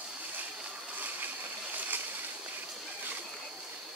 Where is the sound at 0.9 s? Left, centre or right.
Right.